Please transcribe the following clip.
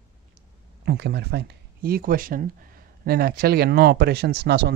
Okay, మరి fine. ఈ question నేను యాక్చువల్గా ఎన్నో ఆపరేషన్స్ నా సొంత.